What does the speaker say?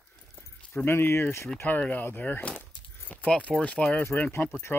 For many years, she retired out of there. Fought forest fires, ran pumper trucks.